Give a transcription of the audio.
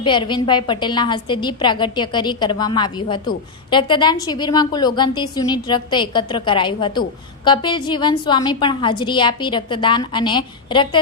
અરવિંદભાઈ પટેલના હસ્તે દીપ પ્રાગટ્ય કરી કરવામાં આવ્યું હતું. રક્તદાન શિબિરમાં કુલ 29 યુનિટ રક્ત એકત્ર કરાયું હતું. કપિલ જીવન સ્વામી પણ હાજરી આપી રક્તદાન અને રક્ત.